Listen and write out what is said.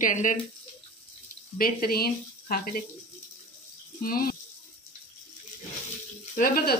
Tender, बेहतरीन, खा के देख। ज़बरदस्त।